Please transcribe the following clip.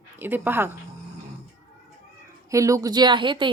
इथे पहा, हे लुक जे आहे ते.